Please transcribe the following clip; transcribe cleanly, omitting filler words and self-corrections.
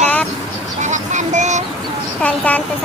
Lalap sambel. Dan jangan.